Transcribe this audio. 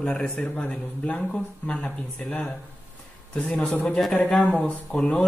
La reserva de los blancos más la pincelada. Entonces, si nosotros ya cargamos color.